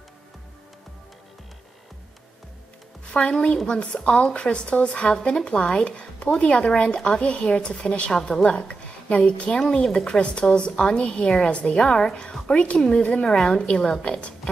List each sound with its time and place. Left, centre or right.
3.1 s a woman's voice: left
11.8 s a woman's voice: centre
12.7 s a woman's voice: centre
13.0 s a woman's voice: left
13.3 s a woman's voice: centre